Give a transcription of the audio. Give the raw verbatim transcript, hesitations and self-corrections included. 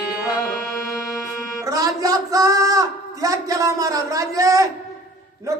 राजाचा त्याग केला महाराज. राजे.